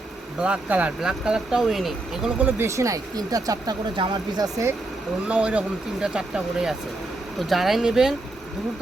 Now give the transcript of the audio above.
Black colour, black কালারটাও unique. এগুলো বেশি নাই, তিনটা চারটা করে জামার পিস আছে, অন্য ওই রকম তিনটা চারটা করেই আছে। তো যারাই নেবেন দ্রুত।